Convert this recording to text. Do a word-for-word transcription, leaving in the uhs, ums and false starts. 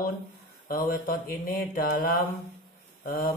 Weton ini dalam.